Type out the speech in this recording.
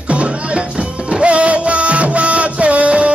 Oh, wa, wa, ko.